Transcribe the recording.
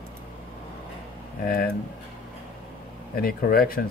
And any corrections